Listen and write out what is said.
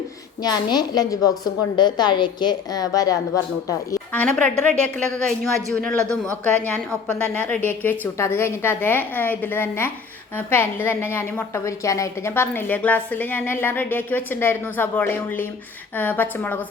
ഞാൻ ലഞ്ച് ബോക്സും കൊണ്ട് താഴേക്ക് വരാമെന്ന് പറഞ്ഞു കേട്ടോ. അങ്ങനെ ബ്രെഡ് റെഡിയാക്കലൊക്കെ കഴിഞ്ഞു. അജുവിനുള്ളതും ഒക്കെ ഞാൻ ഒപ്പം തന്നെ റെഡിയാക്കി വെച്ചു കേട്ടോ. അത് കഴിഞ്ഞിട്ട് അതേ ഇതിൽ തന്നെ പാനിൽ തന്നെ ഞാൻ മുട്ട പൊരിക്കാനായിട്ട്, ഞാൻ പറഞ്ഞില്ലേ ഗ്ലാസ്സിൽ ഞാൻ എല്ലാം റെഡിയാക്കി വെച്ചിട്ടുണ്ടായിരുന്നു. സബോളയും ഉള്ളിയും പച്ചമുളകും.